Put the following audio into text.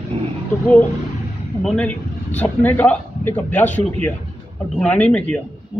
तो वो उन्होंने छपने का एक अभ्यास शुरू किया और ढूंढानी में किया।